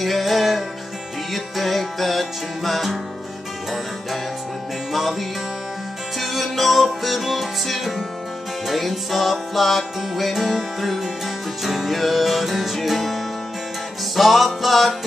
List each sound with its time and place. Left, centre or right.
0.0 s music: centre
6.1 s music: centre